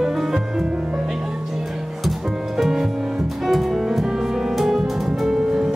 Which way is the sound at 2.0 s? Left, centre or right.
Centre.